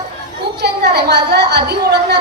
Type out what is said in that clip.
खूप चेंज झालाय. माझं आधी ओळखणार.